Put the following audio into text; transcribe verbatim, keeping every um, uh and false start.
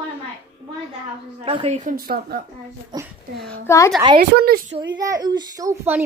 One of my one of the houses I Okay, you can stop now. Guys, I just wanted to show you that. It was so funny.